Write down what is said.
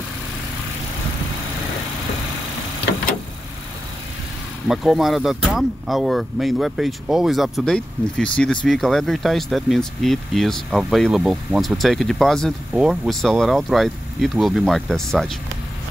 MaccombAuto.com, our main webpage, always up to date. If you see this vehicle advertised, that means it is available. Once we take a deposit or we sell it outright, it will be marked as such.